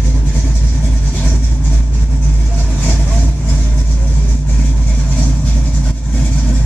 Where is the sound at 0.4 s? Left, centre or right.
Centre.